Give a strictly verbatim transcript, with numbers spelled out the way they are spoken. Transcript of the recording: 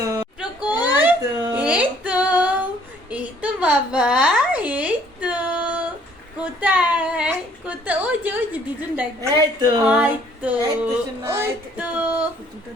কই? এই তো। এই তো, এই তো বাবা, এই তো। কোথায় কোথায়? ওই যে, ওই যে দিদুন ডাকছে। এই তো। এই তো, এই তো সোনা, ওই তো।